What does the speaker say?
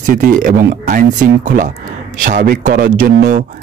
পরিস্থিতি এবং আইন শৃঙ্খলা স্বাভাবিক করার জন্য।